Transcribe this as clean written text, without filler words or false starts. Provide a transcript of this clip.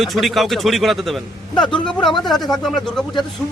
কাউকে ছুরি ঘোরাতে দেবেন না। দুর্গাপুর আমাদের হাতে থাকবে, আমরা দুর্গাপুর যাতে।